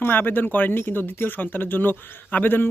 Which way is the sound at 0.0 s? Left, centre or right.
Left.